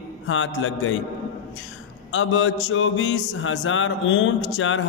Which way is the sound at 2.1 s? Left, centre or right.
Left.